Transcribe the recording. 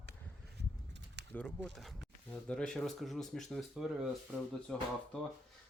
До роботи. До речі, розкажу смішну історію з приводу цього авто.